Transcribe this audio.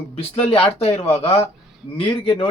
ಬಿಸಿಲಲ್ಲಿ ಆಡ್ತಾ ಇರುವಾಗ ನೀರಿಗೆ ನೋಡಿ.